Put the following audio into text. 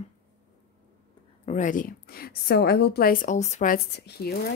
Ready. So I will place all threads here.